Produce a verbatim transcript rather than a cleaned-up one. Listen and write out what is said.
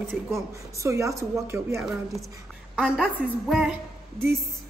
With a gum, so you have to work your way around it, and that is where this.